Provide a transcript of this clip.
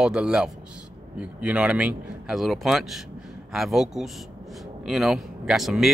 The levels. You know what I mean? Has a little punch, high vocals, you know, got some mid.